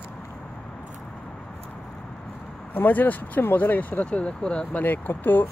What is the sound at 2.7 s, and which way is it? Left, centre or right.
Speech, left.